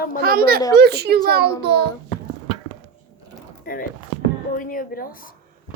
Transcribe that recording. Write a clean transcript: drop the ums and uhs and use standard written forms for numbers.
Hem de 3 yıl oldu. Evet. Oynuyor biraz.